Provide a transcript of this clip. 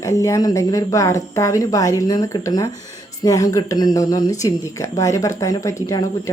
അല്ലാന്നുണ്ടെങ്കിൽ ഒരു ഭർത്താവിന് ഭാര്യയിൽ നിന്ന് കിട്ടുന്ന സ്നേഹം കിട്ടുന്നുണ്ടോ എന്നൊന്ന് ചിന്തിക്കുക. ഭാര്യ ഭർത്താവിനെ പറ്റിയിട്ടാണോ കുറ്റം?